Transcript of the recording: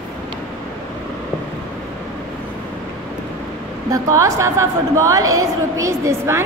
The cost of a football is rupees this one.